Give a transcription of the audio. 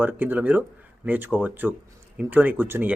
Work ఇందులో మీరు నేర్చుకోవచ్చు. ఇంట్లోనే కూర్చుని.